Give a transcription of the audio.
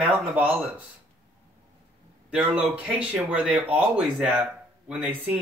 Mountain of Olives. Their location where they're always at when they seen